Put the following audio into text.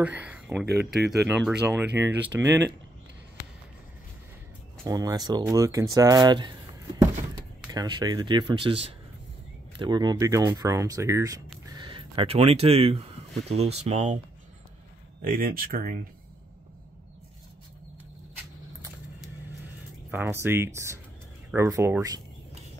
I'm going to go through the numbers on it here in just a minute. One last little look inside, kind of show you the differences that we're going to be going from. So here's our 22 with the little small 8-inch screen. Vinyl seats, rubber floors.